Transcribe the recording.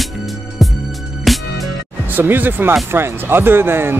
So music for my friends, other than